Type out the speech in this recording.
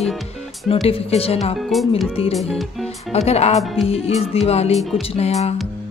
Notification आपको मिलती रहे। अगर आप भी इस दिवाली कुछ नया।